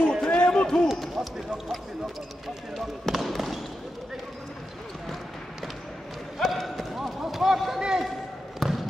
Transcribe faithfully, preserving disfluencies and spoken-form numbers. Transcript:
Tre mot to!